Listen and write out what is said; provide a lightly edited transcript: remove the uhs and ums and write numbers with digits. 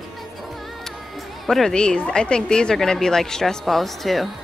What are these? I think these are going to be like stress balls too.